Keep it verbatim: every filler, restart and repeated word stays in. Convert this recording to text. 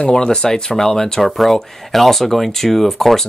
One of the sites from Elementor Pro, and also going to, of course,